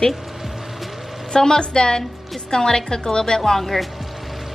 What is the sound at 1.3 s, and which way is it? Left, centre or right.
A woman's voice, centre.